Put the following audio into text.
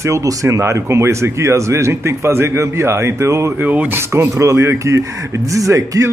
Pseudo cenário como esse aqui, às vezes a gente tem que fazer gambiarra. Então eu descontrolei aqui, desequilibrei.